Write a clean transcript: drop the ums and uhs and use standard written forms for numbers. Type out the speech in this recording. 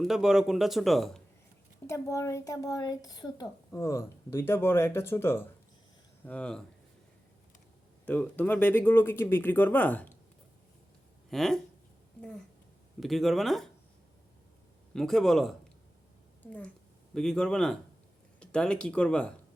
কোনটা বড়, কোনটা ছোট? এটা বড়, এটা বড়, এটা ছোট। ও, দুইটা বড়, একটা ছোট। ও, তো তোমার বেবিগুলোকে কি বিক্রি করবা? হ্যাঁ? না। বিক্রি করবা না? মুখে বলো। না। বিক্রি করবা না? তাহলে কি করবা?